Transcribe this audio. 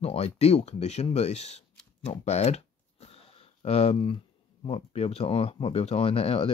Not ideal condition, but it's not bad. Might be able to iron that out a